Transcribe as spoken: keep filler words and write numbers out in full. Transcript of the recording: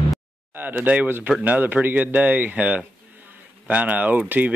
Uh, today was another pretty good day. Uh, found an old T V.